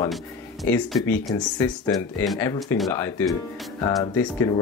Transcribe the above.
Is to be consistent in everything that I do. This can